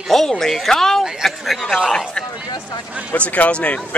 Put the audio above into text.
Holy cow! What's the cow's name?